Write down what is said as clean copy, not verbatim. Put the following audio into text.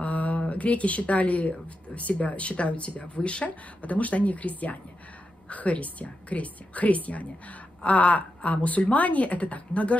Греки считают себя выше, потому что они христиане. Христиане. А мусульмане это так,